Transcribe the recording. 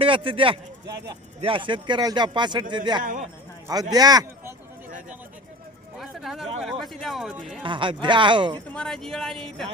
द्या द्या, शेतकऱ्याला द्या, 65चे द्या. अहो द्या. 65,000 रुपयाला कशी द्यावा होती? हा, द्या हो. मारायची वेळ आली इथं.